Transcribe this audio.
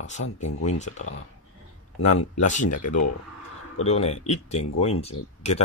3.5インチだったかな。らしいんだけど、これをね、1.5インチの下駄。